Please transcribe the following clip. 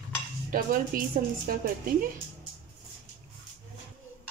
Double piece हम इसका कर देंगे।